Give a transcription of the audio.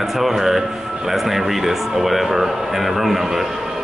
I told her last name Reedus or whatever and the room number.